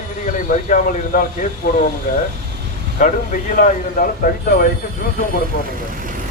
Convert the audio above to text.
விதிகளை மதிக்காமல் இருந்தால் கேஸ் போடுவோமுங்க. கடும் வெயிலா இருந்தாலும் தவித்த வயக்கு ஜூஸும் கொடுப்போமுங்க.